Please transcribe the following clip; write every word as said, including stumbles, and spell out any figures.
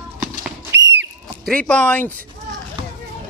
Three points.